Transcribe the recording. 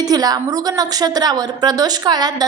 तिथीला मृग नक्षत्रावर प्रदोष काळात.